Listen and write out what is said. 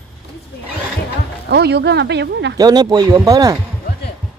Ô, vô cơ mà bây giờ cũng Cho nên bùi yuan bớt nè.